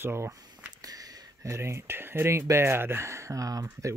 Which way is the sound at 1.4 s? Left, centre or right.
Right.